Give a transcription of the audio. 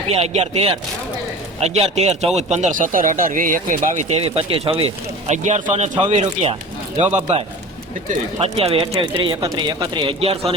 રૂપિયા 11 13 11 13 14 15 17 18 20 21 22 23 25 26 1126 રૂપિયા. જો બાપભાઈ, 27 28 30 31 31 1100.